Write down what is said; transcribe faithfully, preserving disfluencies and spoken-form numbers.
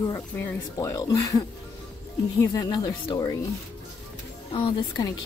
Grew up very spoiled. He's another story. Oh, this is kind of cute.